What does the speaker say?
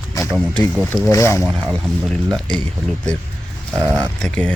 মোটামুটি গতবারও আমার আলহামদুলিল্লাহ এই হলুদের থেকে।